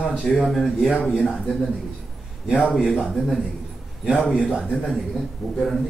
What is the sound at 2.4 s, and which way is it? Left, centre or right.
Speech, centre.